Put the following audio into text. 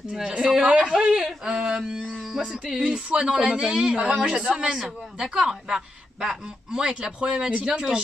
Déjà sympa. Moi, c'était une fois dans l'année, une semaine. D'accord. Bah, moi, avec la problématique que